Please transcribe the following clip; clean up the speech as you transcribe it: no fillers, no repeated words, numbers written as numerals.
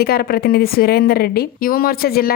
అధికార ప్రతినిధి సురేందర్ రెడ్డి, యువమోర్చా జిల్లా